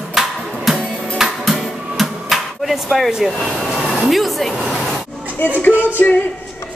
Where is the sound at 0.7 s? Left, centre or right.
Centre.